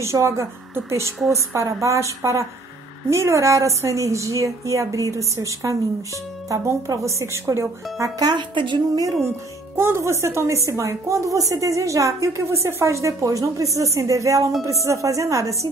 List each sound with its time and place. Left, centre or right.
0.0 s a woman's voice: right
8.2 s speech: right
9.8 s a woman's voice: right